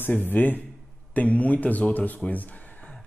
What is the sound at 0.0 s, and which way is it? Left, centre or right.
A man's voice, left.